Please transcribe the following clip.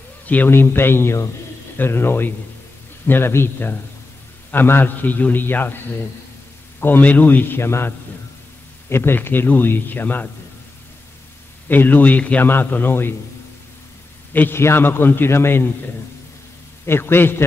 Sia un impegno per noi nella vita amarci gli uni gli altri come Lui ci ha amati e perché Lui ci ha amati. È Lui che ha amato noi e ci ama continuamente. E questa